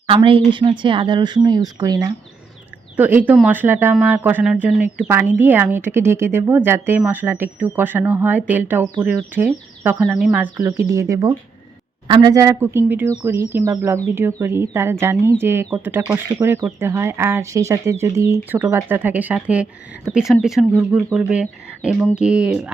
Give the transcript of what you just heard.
আমরা ইলিশ মাছে আদা রসুনও ইউজ করি না। তো এই তো মশলাটা আমার কষানোর জন্য একটু পানি দিয়ে আমি এটাকে ঢেকে দেব, যাতে মশলাটা একটু কষানো হয়, তেলটা উপরে ওঠে, তখন আমি মাছগুলোকে দিয়ে দেব। আমরা যারা কুকিং ভিডিও করি কিংবা ব্লগ ভিডিও করি তারা জানি যে কতটা কষ্ট করে করতে হয়। আর সেই সাথে যদি ছোট বাচ্চা থাকে সাথে, তো পিছন পিছন ঘুরঘুর করবে এবং কি।